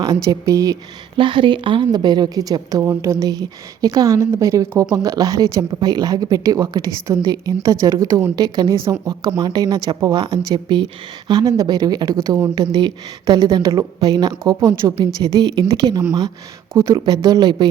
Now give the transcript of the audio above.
అని చెప్పి లహరి ఆనంద భైరవికి చెప్తూ ఉంటుంది. ఇక ఆనంద భైరవి కోపంగా లహరి చెంపపై లాగిపెట్టి ఒక్కటిస్తుంది. ఇంత జరుగుతూ ఉంటే కనీసం ఒక్క మాటైనా చెప్పవా అని చెప్పి ఆనంద భైరవి అడుగుతూ ఉంటుంది. తల్లిదండ్రులు పైన కోపం చూపించేది ఇందుకేనమ్మా, కూతురు పెద్దోళ్ళు అయిపోయింది.